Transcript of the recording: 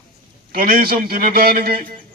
కనీసం తినడానికి.